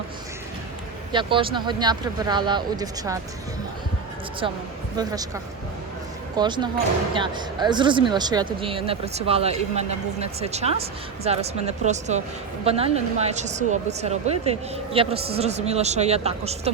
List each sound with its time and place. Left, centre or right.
1.1 s speech: centre
4.9 s speech: centre